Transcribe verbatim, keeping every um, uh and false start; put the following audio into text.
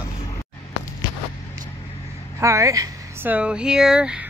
All right, so here